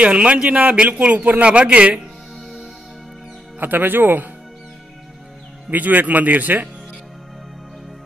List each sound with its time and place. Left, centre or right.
0.0 s a man's voice: right
1.1 s speech: right
1.4 s a man's voice: right
3.5 s speech: right
5.7 s speech: right